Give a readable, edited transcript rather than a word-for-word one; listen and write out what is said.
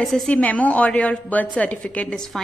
SSC memo or your birth certificate is fine.